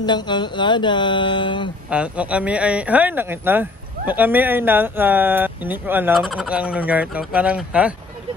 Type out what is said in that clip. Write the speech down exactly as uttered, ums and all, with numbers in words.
Ng kalsada. Ah, so kami ay, hay, nakita. So kami ay nasa, hindi ko alam kung saan lugar to. Parang, ha?